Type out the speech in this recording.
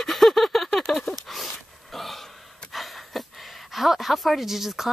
How far did you just climb?